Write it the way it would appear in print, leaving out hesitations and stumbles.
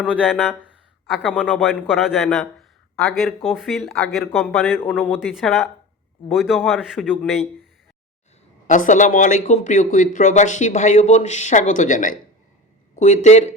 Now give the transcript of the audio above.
যায় না, আকামা নবায়ন করা যায় না। আগের কফিল, আগের কোম্পানির অনুমতি ছাড়া বৈধ হওয়ার সুযোগ নেই। আসসালামু আলাইকুম প্রিয় কুয়েত প্রবাসী ভাই বোন, স্বাগত জানাই। কুয়েতের